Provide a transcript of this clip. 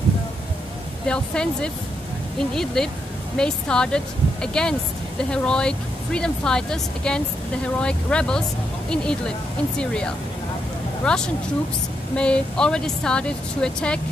The offensive in Idlib may started against the heroic freedom fighters, against the heroic rebels in Idlib, in Syria. Russian troops may already started to attack.